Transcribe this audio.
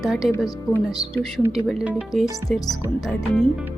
ಅರ್ಧ ಟೇಬಲ್ ಸ್ಪೂನಷ್ಟು ಶುಂಠಿ ಬೆಳ್ಳುಳ್ಳಿ ಪೇಸ್ಟ್ ಸೇರಿಸ್ಕೊತಾ ಇದ್ದೀನಿ.